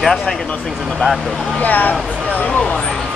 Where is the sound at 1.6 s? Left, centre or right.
Left.